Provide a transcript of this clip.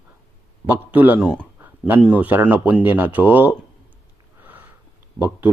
భక్తులను నన్ను శరణ పొందినచో.